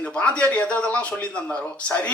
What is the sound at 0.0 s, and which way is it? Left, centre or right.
Speech, centre.